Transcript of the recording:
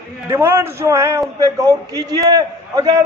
Demands जो हैं उन पे गौर कीजिए। अगर।